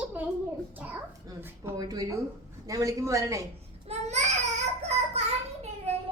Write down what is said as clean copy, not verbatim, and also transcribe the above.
പോയിട്ട് വരൂ, ഞാൻ വിളിക്കുമ്പോ വരണേ.